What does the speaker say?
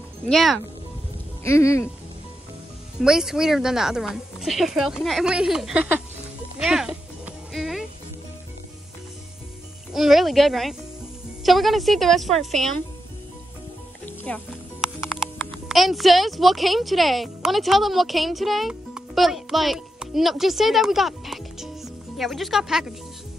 Yeah. Way sweeter than the other one. Really? Yeah. Really good, right? So we're going to save the rest for our fam. Yeah. And sis, what came today? Want to tell them what came today? But, like, no, just say that we got packages. Yeah, we just got packages.